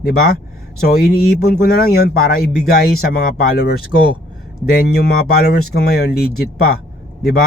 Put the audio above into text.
'Di ba? So iniipon ko na lang 'yon para ibigay sa mga followers ko. Then yung mga followers ko ngayon legit pa, 'di ba?